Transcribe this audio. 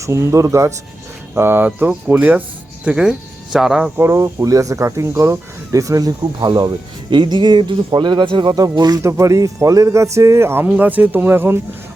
সুন্দর গাছ। তো কলিয়াস থেকে চারা করো, কলিয়াসে কাটিং করো, ডেফিনেটলি খুব ভালো হবে। এইদিকে একটু ফলের গাছের কথা বলতে পারি। ফলের গাছে, আম গাছে তোমরা এখন